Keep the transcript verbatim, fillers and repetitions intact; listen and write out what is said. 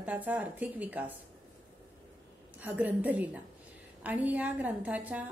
भारताचा आर्थिक विकास हा ग्रंथ लिहिला आणि या ग्रंथाच्या.